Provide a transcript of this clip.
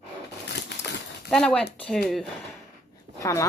Then I went to Poundland.